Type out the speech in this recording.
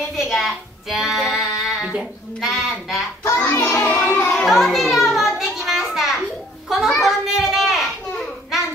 先生がじゃーん、なんだ、トンネルを持ってきました。このトンネルね、なん